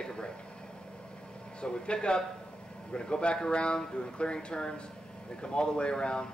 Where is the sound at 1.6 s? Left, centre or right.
Left.